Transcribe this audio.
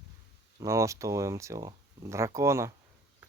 Налаштовуємо цього дракона.